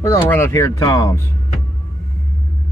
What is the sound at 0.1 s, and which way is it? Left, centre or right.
Speech, centre.